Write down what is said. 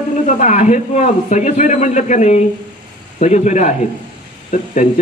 आता आहेत व सगळे सोयरे म्हटलेत का नाही, सगळे सोयरे आहेत, तर त्यांच्या.